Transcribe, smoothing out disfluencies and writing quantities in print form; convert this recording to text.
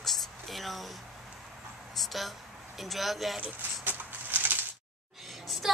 And stuff and drug addicts. Stop.